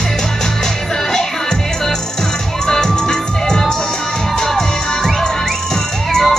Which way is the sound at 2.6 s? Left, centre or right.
Left.